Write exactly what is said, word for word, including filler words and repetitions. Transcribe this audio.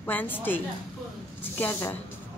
Wednesday, together.